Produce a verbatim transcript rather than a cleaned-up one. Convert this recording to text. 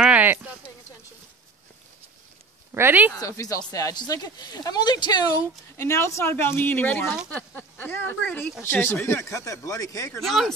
All right. Stop paying attention. Ready? Sophie's all sad. She's like, I'm only two, and now it's not about me anymore. Ready, Mom? Yeah, I'm ready. Okay. Are you gonna cut that bloody cake or not?